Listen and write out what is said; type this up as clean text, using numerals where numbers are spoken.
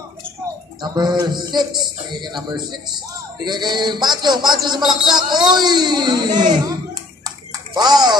Number 6. Bigay kay number 6. Bigay kay Macho. Macho sumalaksak. Uy! Foul.